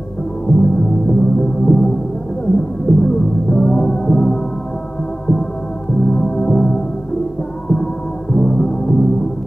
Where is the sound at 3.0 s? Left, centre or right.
Centre.